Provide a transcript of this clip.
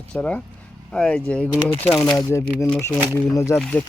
বাচ্চারা। এই যে এগুলো হচ্ছে আমরা যে বিভিন্ন সময় বিভিন্ন জাত যে।